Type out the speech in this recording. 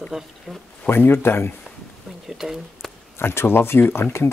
To lift you up when you're down, when you're down, and to love you unconditionally.